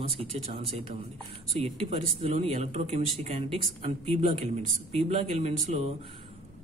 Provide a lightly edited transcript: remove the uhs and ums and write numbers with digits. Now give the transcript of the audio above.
ఇచ్చే ఛాన్స్ అయితే ఉంది. సో ఎట్టి పరిస్థితుల్లోని electrochemistry kinetics and P block elements, P block ఎలిమెంట్స్లో.